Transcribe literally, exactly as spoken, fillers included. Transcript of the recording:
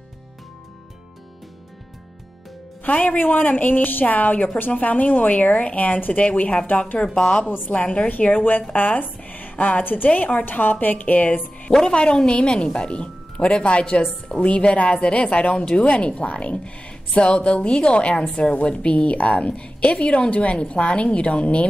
Hi everyone, I'm Amy Shao, your personal family lawyer, and today we have Doctor Bob Oslender here with us. Uh, today our topic is, what if I don't name anybody? What if I just leave it as it is? I don't do any planning. So the legal answer would be, um, if you don't do any planning, you don't name